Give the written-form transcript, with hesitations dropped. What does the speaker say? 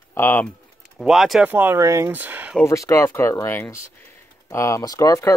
Why Teflon rings over scarf cut rings? A scarf cut